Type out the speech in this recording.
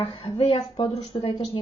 Wyjazd, podróż tutaj też nie.